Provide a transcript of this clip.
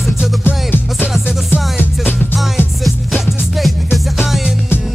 Into the brain, or should I say the scientist? I insist that you stay because you're iron.